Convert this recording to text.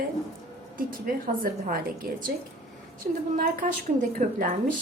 Dikimi hazır bir hale gelecek. Şimdi bunlar kaç günde köklenmiş?